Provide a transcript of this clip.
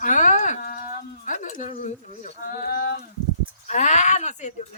Nasi.